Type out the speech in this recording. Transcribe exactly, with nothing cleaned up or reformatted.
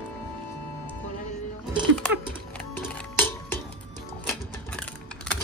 怒られるよ。